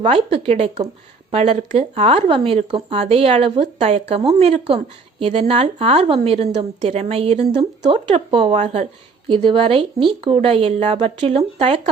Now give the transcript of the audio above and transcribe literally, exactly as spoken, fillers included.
வாய்ப்பு கிடைக்கும். பலருக்கு ஆர்வம் இருக்கும், அதே அளவு தயக்கமும் இருக்கும். இதனால் ஆர்வம் இருந்தும் திறமை இருந்தும் தோற்றப் போவார்கள். இதுவரை நீ கூட எல்லாவற்றிலும் தயக்கம்.